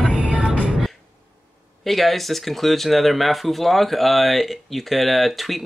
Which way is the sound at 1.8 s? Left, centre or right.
Centre.